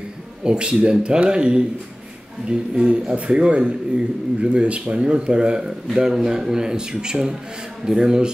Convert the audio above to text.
oksidentala i afeo el djudeo-espanyol para dar una instruksion, diremos,